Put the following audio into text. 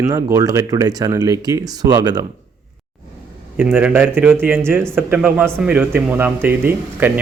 Gold rate today ചാനലിലേക്ക് സ്വാഗതം. ഇന്ന് 2025 സെപ്റ്റംബർ മാസം 23-ാം തീയതി.